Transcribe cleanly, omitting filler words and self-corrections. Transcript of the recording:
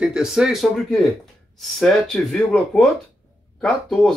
86 sobre o quê? 7, quanto? 14.